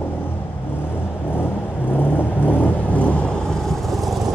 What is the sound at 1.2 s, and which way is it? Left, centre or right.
Vehicle, left.